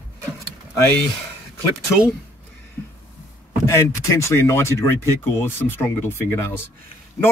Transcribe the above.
A clip tool and potentially a 90-degree pick or some strong little fingernails. Not